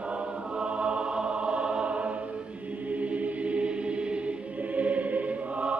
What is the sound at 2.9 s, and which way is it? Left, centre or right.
Music, right.